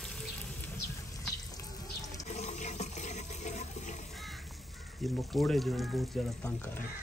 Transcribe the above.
ये मकोड़े जो है बहुत ज़्यादा तंग कर रहे हैं।